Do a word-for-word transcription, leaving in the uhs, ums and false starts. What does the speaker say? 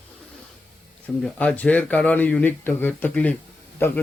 સમજો, આ ઝેર કાઢવાની યુનિક તકલીફ. તક.